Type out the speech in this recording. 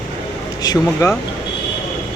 Shivamogga.